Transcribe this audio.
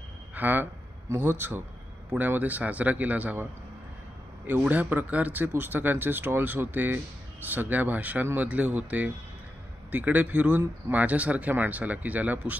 हा महोत्सव पुण्यामध्ये साजरा केला जावा. एवढ्या प्रकारचे पुस्तकांचे स्टॉल्स होते, सगळ्या भाषांमधले होते. तिकडे फिरून माझ्यासारख्या माणसाला की ज्याला.